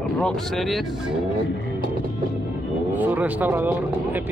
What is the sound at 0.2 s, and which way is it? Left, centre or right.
Speech, centre.